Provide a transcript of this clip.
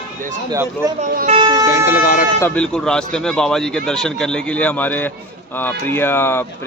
देख सकते हैं आप लोग, टेंट लगा रखा था बिल्कुल रास्ते में बाबा जी के दर्शन करने के लिए। हमारे प्रिय।